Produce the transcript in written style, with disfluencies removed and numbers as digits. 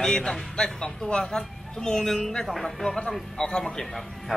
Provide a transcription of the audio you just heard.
มีได้สองตัวถ้าชั่วโมงหนึ่งได้สองสามตัวก็ต้องเอาเข้ามาเก็บครับ